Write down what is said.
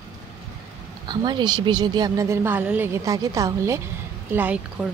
আমার রেসিপি যদি আপনাদের ভালো লেগে থাকে তাহলে লাইক করবেন।